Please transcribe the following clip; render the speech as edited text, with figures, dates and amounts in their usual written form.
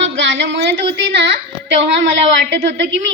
गाणं म्हणत होते ना, तेव्हा मला वाटत होतं की मी.